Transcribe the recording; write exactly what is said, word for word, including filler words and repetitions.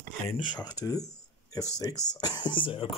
Eine Schachtel F sechs, sehr